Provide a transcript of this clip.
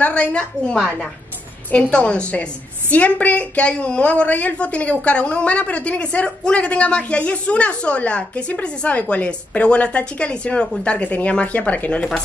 Reina humana. Entonces, siempre que hay un nuevo rey elfo, tiene que buscar a una humana, pero tiene que ser una que tenga magia. Y es una sola, que siempre se sabe cuál es. Pero bueno, a esta chica le hicieron ocultar que tenía magia para que no le pase.